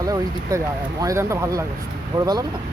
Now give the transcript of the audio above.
ওই দিকটা যাওয়া যায়, ময়দানটা ভালো লাগে ভোরবেলা না।